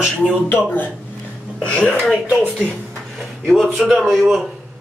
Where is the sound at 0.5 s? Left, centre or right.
Left.